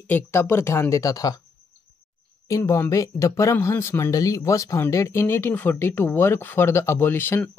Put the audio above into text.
एकता पर ध्यान देता था। In Bombay, the Paramhans Mandali was founded in 1840 to work for the abolition